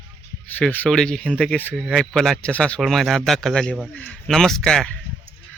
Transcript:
शिरसवडीची Hindkesari rifle आजच्या सासवड मैदानात दाखल झाली बा. नमस्कार.